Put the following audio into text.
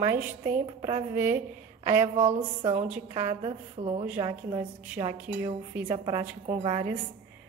Mais tempo para ver a evolução de cada flor, já que eu fiz a prática com várias.